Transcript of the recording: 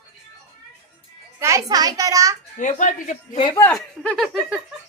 काय हाय करा. हे बघ तिचे, हे बघ.